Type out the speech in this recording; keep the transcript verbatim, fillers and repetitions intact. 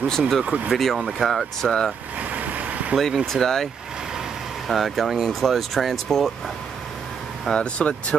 I'm just going to do a quick video on the car. It's uh, leaving today, uh, going in closed transport. Uh, just sort of